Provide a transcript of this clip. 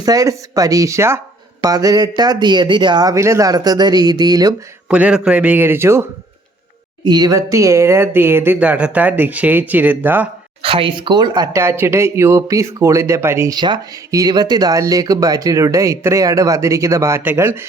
Science പരീക്ഷ 18-ാം തീയതി രാവിലെ നടത്തുന്ന രീതിയിലും പുനർക്രമീകരിച്ചു. 27-ാം തീയതി നടത്താൻ നിശ്ചയിച്ചിരുന്ന high school attached UP സ്കൂളിന്റെ പരീക്ഷ 24-ലേക്ക് മാറ്റിയിട്ടുണ്ട്. ഇത്രയാണ് വന്നിരിക്കുന്ന മാറ്റങ്ങൾ.